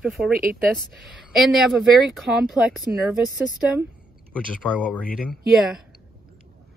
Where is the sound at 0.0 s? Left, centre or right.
Centre.